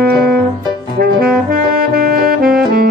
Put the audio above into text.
(no speech)